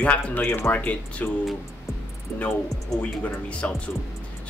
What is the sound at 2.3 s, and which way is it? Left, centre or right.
Speech, left.